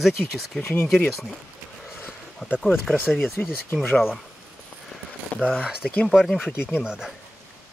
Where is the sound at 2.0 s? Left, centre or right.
Left.